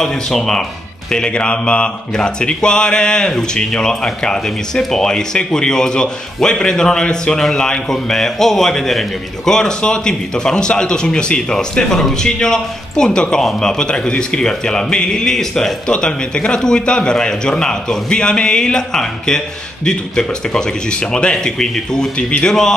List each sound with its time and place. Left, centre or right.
0.0 s speech: centre